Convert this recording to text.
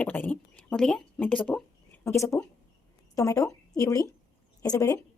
ಹೇಳ್ಕೊಡ್ತಾ ಇದ್ದೀನಿ. ಮೊದಲಿಗೆ ಮೆಂತ್ಯ ಸೊಪ್ಪು, ನುಗ್ಗೆ ಸೊಪ್ಪು, ಟೊಮೆಟೊ, ಈರುಳ್ಳಿ, ಹೆಸರುಬೇಳೆ.